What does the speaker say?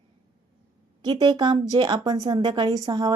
की ते काम जे आपण संध्याकाळी 6.